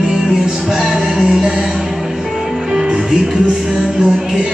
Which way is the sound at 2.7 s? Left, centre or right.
Centre.